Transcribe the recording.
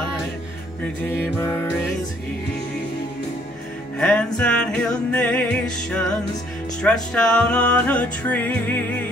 Redeemer is he. Hands that healed nations stretched out on a tree.